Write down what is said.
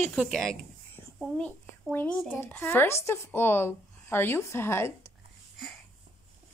Cook egg? We need a pan. First of all, are you Fahad?